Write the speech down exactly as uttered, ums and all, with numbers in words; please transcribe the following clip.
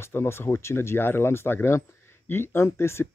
A nossa rotina diária lá no Instagram e antecipar.